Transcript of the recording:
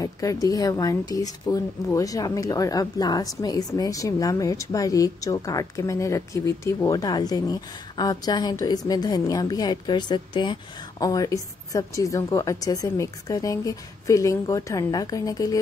Add कर दी है 1 teaspoon वो शामिल। और अब लास्ट में इसमें शिमला मिर्च बारीक जो काट के मैंने रखी हुई थी वो डाल देनी है। आप चाहें तो इसमें धनिया भी ऐड कर सकते हैं। और इस सब चीज़ों को अच्छे से मिक्स करेंगे फिलिंग को ठंडा करने के लिए।